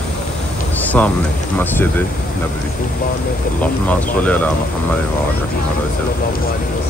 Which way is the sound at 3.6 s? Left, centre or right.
Centre.